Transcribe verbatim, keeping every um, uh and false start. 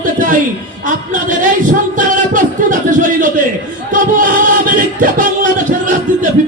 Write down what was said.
চাই, আপনাদের এই সন্তানরা প্রস্তুত আছে শহীদ হতে, তবু আওয়ামী লীগকে বাংলাদেশের রাজনীতিতে।